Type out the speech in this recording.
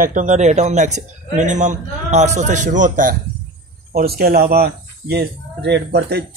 जैकेटों का rate minimum 800 से शुरू होता है और उसके अलावा ये रेट बढ़ते।